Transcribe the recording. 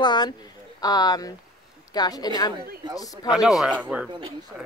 Gosh, and I'm probably I know we're.